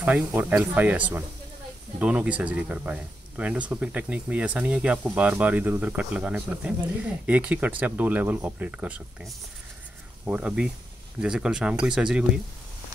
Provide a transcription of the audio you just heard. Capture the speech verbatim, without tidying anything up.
Five और L five S one दोनों की सर्जरी कर पाए हैं। तो एंडोस्कोपिक टेक्निक में ये ऐसा नहीं है कि आपको बार बार इधर उधर कट लगाने पड़ते हैं, एक ही कट से आप दो लेवल ऑपरेट कर सकते हैं। और अभी जैसे कल शाम को ही सर्जरी हुई है।